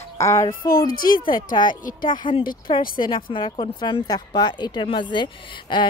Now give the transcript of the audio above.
আর 4G যেটা, এটা 100% আপনারা কনফার্ম থাকবা, এটার মাঝে।